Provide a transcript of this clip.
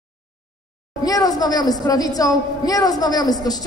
Nie rozmawiamy z prawicą, nie rozmawiamy z Kościołem.